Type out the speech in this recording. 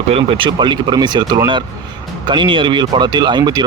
பேரும் பெற்று பள்ளிக்கு பெருமை சேர்த்துள்ளனர். கணினி அறிவியல் பாடத்தில் 52.